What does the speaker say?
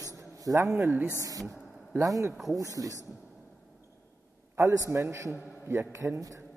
Lange Listen, lange Grußlisten. Alles Menschen, die er kennt.